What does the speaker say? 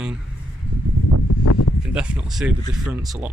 You can definitely see the difference, a lot